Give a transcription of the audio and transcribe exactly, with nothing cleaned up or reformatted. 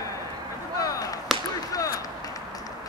잘 본다. 붙어 있어.